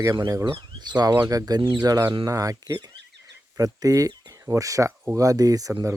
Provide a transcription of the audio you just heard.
ಮನೆಗಳು. ಸೊ ಆವಾಗ ಗಂಜಲನ್ನು ಹಾಕಿ ಪ್ರತಿ ವರ್ಷ ಉಗಾದಿ ಸಂದರ್ಭ.